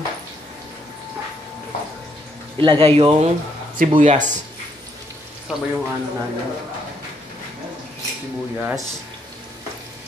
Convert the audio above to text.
Ilagay yung sibuyas. Saba yung ano natin? Sibuyas.